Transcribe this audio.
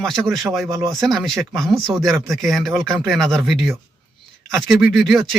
আশা করি সবাই ভালো আছেন। আমি শেখ মাহমুদ, সৌদি আরব থেকে, and welcome to another video. আজকের ভিডিওটি হচ্ছে